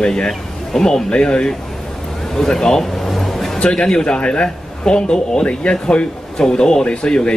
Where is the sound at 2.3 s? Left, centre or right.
Centre.